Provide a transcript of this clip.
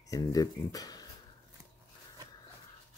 And dip.